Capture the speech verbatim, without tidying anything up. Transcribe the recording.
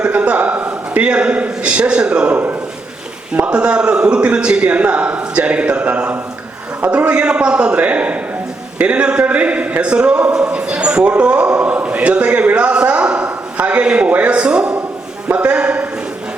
ಇರ್ತಕ್ಕಂಥ T N Seshan ರವರು ಮತದಾರರ ಗುರುತಿನ ಚೀಟಿಯನ್ನ ಜಾರಿಗೆ ತರ್ತಾರ. ಅದ್ರೊಳಗೆ ಏನಪ್ಪಾ ಅಂತಂದ್ರೆ ಏನೇನಿರುತ್ತೆ ಹೇಳ್ರಿ? ಹೆಸರು, ಫೋಟೋ, ಜೊತೆಗೆ ವಿಳಾಸ, ಹಾಗೆ ನಿಮ್ಮ ವಯಸ್ಸು, ಮತ್ತೆ.